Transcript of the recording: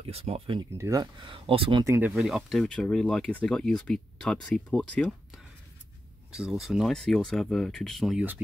Your smartphone, you can do that. Also, one thing they've really updated, which I really like, is they got USB Type-C ports here, which is also nice. You also have a traditional USB.